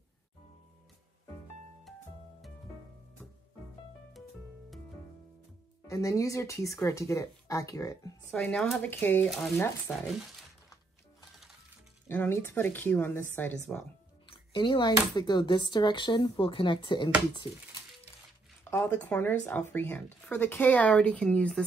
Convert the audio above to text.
And then use your T-square to get it accurate. So I now have a K on that side, and I'll need to put a Q on this side as well. Any lines that go this direction will connect to MQ2. All the corners I'll freehand. For the K, I already can use the